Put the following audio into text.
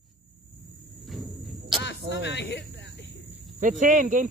Ah, somehow I hit that. 15, game.